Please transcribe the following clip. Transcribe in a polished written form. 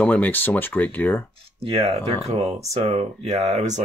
Joma makes so much great gear. Yeah, they're cool. So yeah, I was